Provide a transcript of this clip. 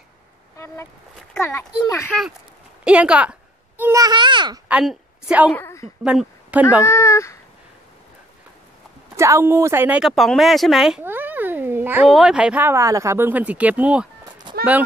ก็ละอีนะฮะ อีหยังเกาะ อีนะฮะ อันสิเอา มัน เพิ่นบอก จะเอางูใส่ในกระป๋องแม่ใช่ไหม โอ้ย ไผพาว่าล่ะค่ะ เบิ่งเพิ่นสิเก็บงู เบิ่ง